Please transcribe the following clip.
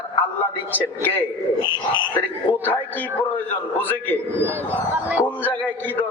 আল্লাহ দিচ্ছেন কে? তাহলে কোথায় কি প্রয়োজন বুঝে কে? কোন জায়গায় কি?